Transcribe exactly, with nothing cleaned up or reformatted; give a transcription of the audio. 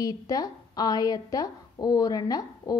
ಈತ, ಆಯತ, ಓರಣ.